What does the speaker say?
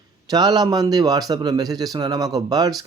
చాలామంది వాట్సాప్లో మెసేజ్ చేస్తున్నారు, మాకు బర్డ్స్.